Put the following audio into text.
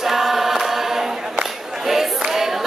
This little